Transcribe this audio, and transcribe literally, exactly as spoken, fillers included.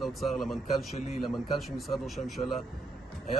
האוצר, למנכ"ל שלי, למנכ"ל של משרד ראש הממשלה. היה